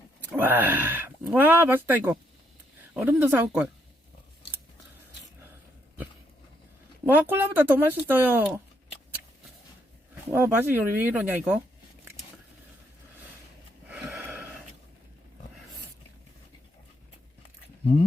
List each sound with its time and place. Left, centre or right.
0.3 s speech: centre
7.0 s speech: centre
10.3 s speech: centre
13.8 s a sound: centre